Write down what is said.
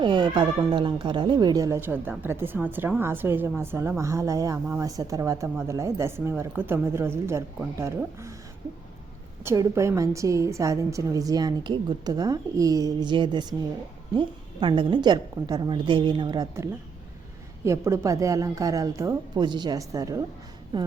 11 అలంకారాలు వీడియోలో చూద్దాం. ప్రతి సంవత్సరం ఆశ్వయుజ మాసంలో మహాలయ అమావాస్య తర్వాత మొదలై దశమి వరకు 9 రోజులు జరుపుకుంటారు. చెడుపై మంచి సాధించిన విజయానికి గుర్తుగా ఈ విజయదశమిని పండుగని జరుపుకుంటారు అన్నమాట. దేవీ నవరాత్రులు ఎప్పుడు 10 అలంకారాలతో పూజ చేస్తారు.